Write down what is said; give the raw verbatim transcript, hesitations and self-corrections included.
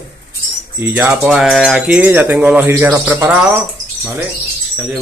Y ya pues aquí ya tengo los jilgueros preparados, ¿vale? Ya llevo